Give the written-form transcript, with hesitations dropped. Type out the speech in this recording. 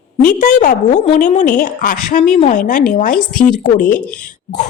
নিতাইবাবু মনে মনে আসামি ময়না নেওয়াই স্থির করে।